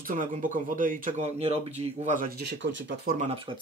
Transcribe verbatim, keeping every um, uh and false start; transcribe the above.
Rzucone na głęboką wodę i czego nie robić i uważać, gdzie się kończy platforma na przykład.